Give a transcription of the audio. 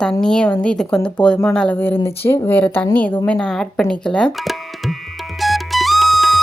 தண்ணியே வந்து இதுக்கு வந்து போதுமான அளவு இருந்துச்சு. வேறு தண்ணி எதுவுமே நான் ஆட் பண்ணிக்கல.